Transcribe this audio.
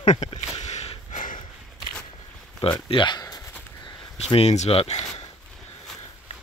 But yeah, which means about